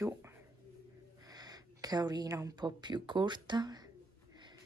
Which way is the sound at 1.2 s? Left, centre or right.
Centre.